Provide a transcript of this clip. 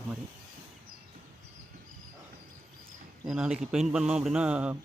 மாதிரி. நாளைக்கு பெயிண்ட் பண்ணோம் அப்படின்னா.